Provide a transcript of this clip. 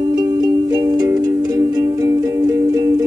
(no speech)